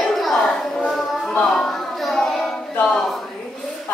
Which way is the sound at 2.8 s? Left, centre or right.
Centre.